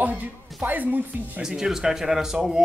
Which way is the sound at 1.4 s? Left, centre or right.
Centre.